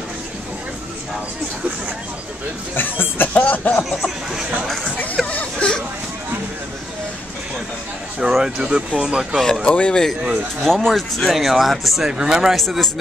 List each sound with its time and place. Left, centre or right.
2.7 s a sound: left
5.1 s a sound: left
8.2 s speech: centre
8.5 s speech: centre
9.4 s speech: centre
10.6 s speech: centre
11.2 s speech: centre
12.1 s speech: centre